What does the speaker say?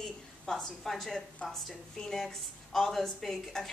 Boston Friendship, Boston Phoenix, all those big